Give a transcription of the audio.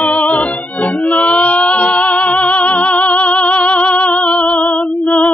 No, no.